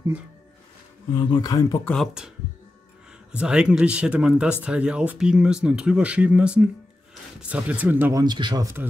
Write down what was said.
Und da hat man keinen Bock gehabt. Also eigentlich hätte man das Teil hier aufbiegen müssen und drüber schieben müssen. Das habe ich jetzt hier unten aber auch nicht geschafft.